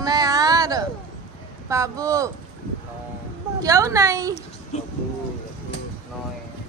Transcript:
ना यार बाबू, क्यों नहीं?